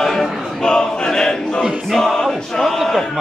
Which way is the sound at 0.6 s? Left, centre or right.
Centre.